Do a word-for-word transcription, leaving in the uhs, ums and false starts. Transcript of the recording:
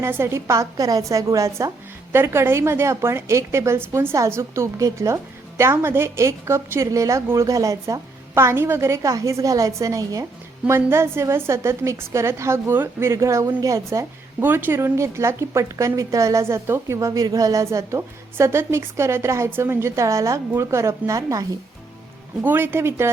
करण्यासाठी पाक करायचा आहे गुळाचा. तर कढईमध्ये आपण एक टेबलस्पून साजूक तूप घेतलं, त्यामध्ये एक कप चिरलेला गूळ घालायचा. पाणी वगैरे काहीच घालायचं नाही आहे. मंद आचेवर सतत मिक्स करत हा गूळ विरघळवून घ्यायचा आहे. गूळ चिरून घेतला की पटकन वितळला जातो किंवा विरघळला जातो. सतत मिक्स करत राहायचं म्हणजे तळाला गूळ करपणार नाही. गूळ इथे वितळ.